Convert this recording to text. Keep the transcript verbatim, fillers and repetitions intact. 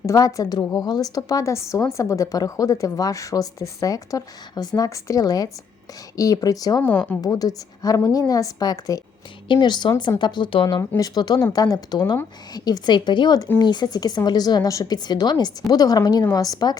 двадцять другого листопада Сонце буде переходити в ваш шостий сектор, в знак Стрілець, і при цьому будуть гармонійні аспекти і між Сонцем та Плутоном, між Плутоном та Нептуном. І в цей період місяць, який символізує нашу підсвідомість, буде в гармонійному аспекті.